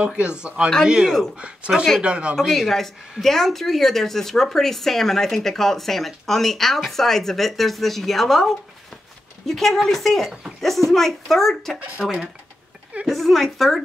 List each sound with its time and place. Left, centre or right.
0.0 s a man's voice: centre
1.0 s speech: centre
2.0 s a man's voice: centre
2.3 s speech: centre
12.0 s a man's voice: centre
13.0 s speech: centre